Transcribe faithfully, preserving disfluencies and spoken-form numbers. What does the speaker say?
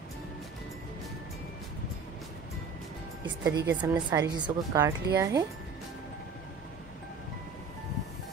इस तरीके से हमने सारी चीज़ों को काट लिया है।